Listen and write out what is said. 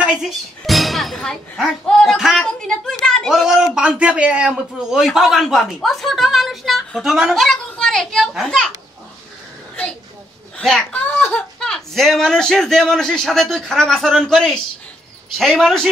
আইছিস? হ্যাঁ, ও থাক। তুই যা। ওর বানতে হবে, ওই পাও বানবো আমি। ও ছোট মানুষ না? ছোট মানুষ ওরকম করে কেউ? যা। দেখ, যে মানুষের সাথে তুই খারাপ আচরণ করিস সেই মানুষই।